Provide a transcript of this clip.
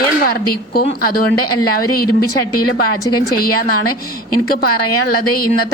വർദ്ധിക്കും. അതുകൊണ്ട് എല്ലാവരും ഇരുമ്പ് ചട്ടിയിൽ പാചകം ചെയ്യാന്നാണ് എനിക്ക് പറയാനുള്ളത്. ഇന്നത്തെ.